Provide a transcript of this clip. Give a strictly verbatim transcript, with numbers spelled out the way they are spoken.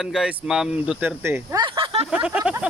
Guys, Ma'am Duterte.